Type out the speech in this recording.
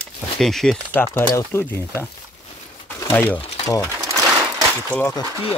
Acho que encher esse tacaréu tudinho, tá? Aí, ó, ó. Você coloca aqui,